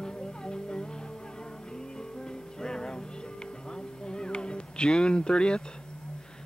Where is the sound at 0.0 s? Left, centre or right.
Centre.